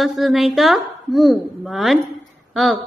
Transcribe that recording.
是那个木门。